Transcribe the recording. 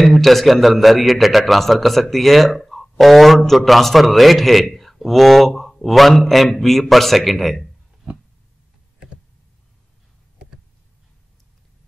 Metres के अंदर अंदर ये डाटा ट्रांसफर कर सकती है और जो ट्रांसफर रेट है वो 1 MB पर सेकंड है।